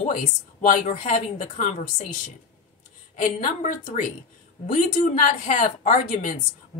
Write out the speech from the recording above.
Voice while you're having the conversation. And number three, we do not have arguments.